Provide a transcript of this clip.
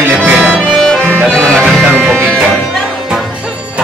Le espera. Le ayudan a cantar un poquito, ¿eh?